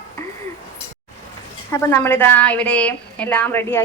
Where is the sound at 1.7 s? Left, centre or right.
Centre.